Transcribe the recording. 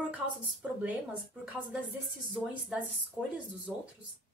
Por causa dos problemas, por causa das decisões, das escolhas dos outros?